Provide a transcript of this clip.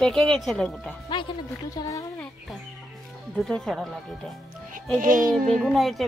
পেকে গেছে লেবুটা। মা, এখানে দুটো চারা লাগাবো না একটা? দুটো চারা লাগিয়ে দে। এই যে বেগুন হয়েছে।